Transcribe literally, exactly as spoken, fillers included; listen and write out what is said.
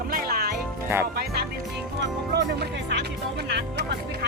กำไรหลาย ครับ เอาไปตามเป็นจริงเพราะว่ากบโลนึงมันเคยสามสิบโลมันหนักแล้วก็สิไปขาย